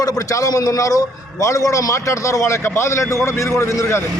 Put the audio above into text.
ఇప్పుడు చాలా మంది ఉన్నారు, వాళ్ళు కూడా మాట్లాడతారు. వాళ్ళ యొక్క బాధలన్నీ కూడా మీరు కూడా విందురు కానీ.